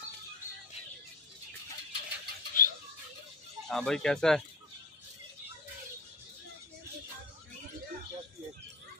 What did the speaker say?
हाँ भाई कैसा है?